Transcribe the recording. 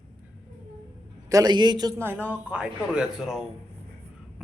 त्याला यायचंच नाही ना, काय करू याचं राव.